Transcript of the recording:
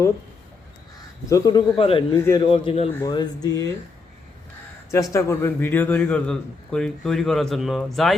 যতটুকু পারেন নিজের অরিজিনাল ভয়েস দিয়ে চেষ্টা করবেন ভিডিও তৈরি করার জন্য। যাই।